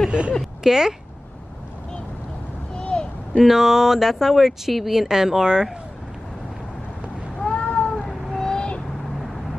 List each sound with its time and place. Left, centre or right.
0.7 s speech: centre
2.7 s a sound: left
3.3 s speech: centre
7.4 s cat: left
8.4 s owl: centre